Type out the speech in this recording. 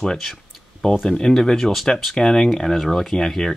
Switch, both in individual step scanning and, as we're looking at here,